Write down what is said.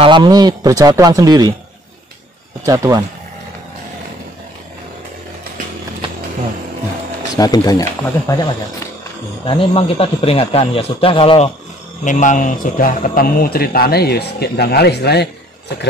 Alam ini berjatuhan sendiri, berjatuhan. Semakin banyak. Semakin banyak, Mas, ya. Nah, ini memang kita diperingatkan ya sudah, kalau memang sudah ketemu ceritanya ya ndang ngalih istilahnya segera.